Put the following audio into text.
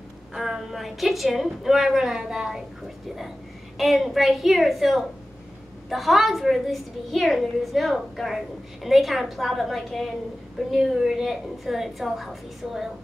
My kitchen, and when I run out of that, I of course do that. And right here, so the hogs were used to be here and there was no garden. And they kind of plowed up my garden, manured it, and so it's all healthy soil.